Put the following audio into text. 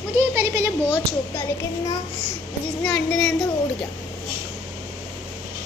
मुझे पहले पहले बहुत शौक था, लेकिन ना जिसने अंडे देना था वो उड़ गया।